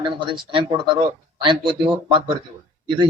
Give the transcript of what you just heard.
ನಿಮ್ಗೆ 15 ಟೈಮ್ ಕೊಡ್ತಾರೋ, ಟೈಮ್ ತಗೋತೀವಿ, ಮತ್ ಬರ್ತೀವಿ. ಇದು.